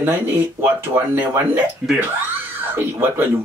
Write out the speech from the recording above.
Nini watu wanne wanne? Ndio. Watu wa nyumbani.